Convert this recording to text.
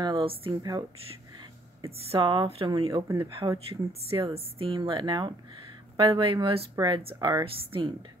A little steam pouch. It's soft, and when you open the pouch, you can see all the steam letting out. By the way, most breads are steamed.